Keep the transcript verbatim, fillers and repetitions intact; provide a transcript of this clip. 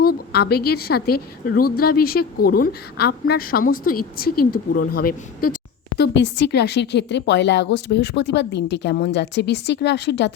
খুব আবেগের সাথে রুদ্রাভিষেক করুন, আপনার সমস্ত ইচ্ছে কিন্তু পূরণ হবে। তো তো বৃশ্চিক রাশির ক্ষেত্রে পয়লা আগস্ট বৃহস্পতিবার দিনটি কেমন যাচ্ছে? বৃশ্চিক রাশির জাতক।